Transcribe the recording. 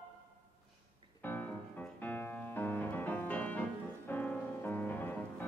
(no speech)